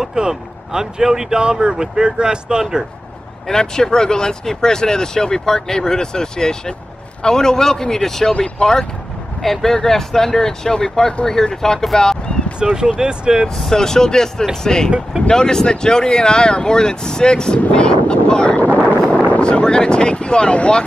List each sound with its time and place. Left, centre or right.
0.0 s speech: centre
3.4 s speech: centre
9.4 s speech: centre
12.7 s speech: centre
13.6 s speech: centre
17.7 s wind noise: left
18.6 s wind noise: left
19.4 s speech: left